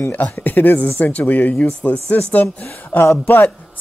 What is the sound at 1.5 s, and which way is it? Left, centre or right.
Speech, left.